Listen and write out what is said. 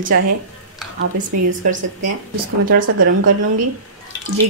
चाहे आप इसमें यूज़ कर सकते हैं। इसको मैं थोड़ा सा गर्म कर लूँगी। जी।